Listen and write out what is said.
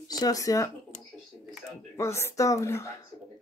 Сейчас я поставлю.